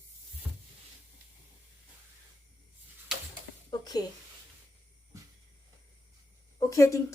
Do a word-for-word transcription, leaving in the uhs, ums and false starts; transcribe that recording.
โอเค โอเคจ